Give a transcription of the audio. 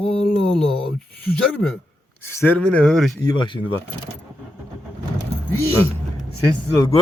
Allah Allah. Süser mi? Süser mi ne Hörüş? İyi bak şimdi bak. İyi. Sessiz ol.